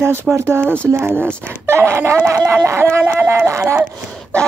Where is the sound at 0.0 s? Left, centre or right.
Right.